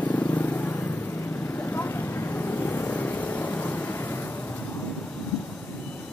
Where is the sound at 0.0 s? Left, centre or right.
Left.